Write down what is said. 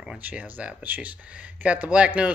When she has that, but she's got the black nose.